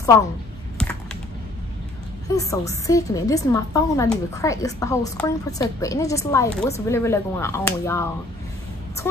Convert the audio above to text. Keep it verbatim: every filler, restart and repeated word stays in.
Phone. It's so sickening. This is my phone, not even cracked. It's the whole screen protector. And it's just like, what's really, really going on, y'all?